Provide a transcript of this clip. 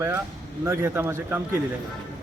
न घेता माझे काम केलेले आहे.